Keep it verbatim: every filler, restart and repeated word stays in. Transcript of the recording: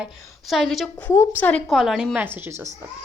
सायलीचे खूप सारे कॉल आणि मॅसेजेस असतात.